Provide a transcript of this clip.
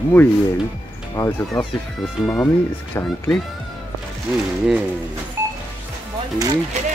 Muy bien. Also das ist fürs Mami ein Geschenk. Muy bien. Sí.